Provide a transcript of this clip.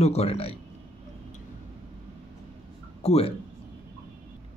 করে নাই। কুয়েত।